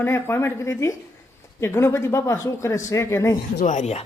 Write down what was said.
મને કોમેન્ટ કરી હતી કે ગણપતિ બાપા શું કરે છે કે નહીં. જો આર્યા.